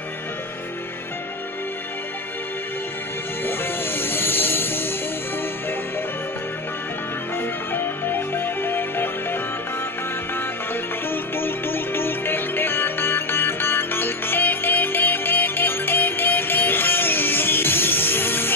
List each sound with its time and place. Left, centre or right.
3.4 s music: left
7.3 s music: left
11.1 s music: left